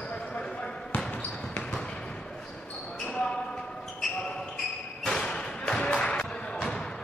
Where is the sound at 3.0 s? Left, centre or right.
Centre.